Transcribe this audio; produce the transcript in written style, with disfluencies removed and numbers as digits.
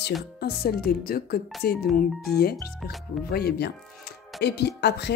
Sur un seul des deux côtés de mon billet, j'espère que vous voyez bien. Et puis après,